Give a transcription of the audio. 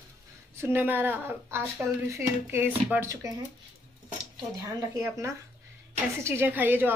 सुनने में आ रहा आजकल भी फिर केस बढ़ चुके हैं, तो ध्यान रखिए अपना, ऐसी चीज़ें खाइए जो।